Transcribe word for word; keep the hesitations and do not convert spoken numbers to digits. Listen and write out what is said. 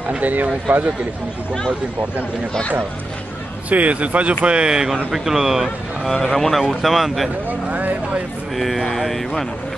Han tenido un fallo que le significó un golpe importante el año pasado. Sí, el fallo fue con respecto a, lo, a Ramona Bustamante. Eh, y bueno,